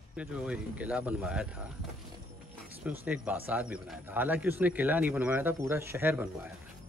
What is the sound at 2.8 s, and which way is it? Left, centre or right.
Speech, centre.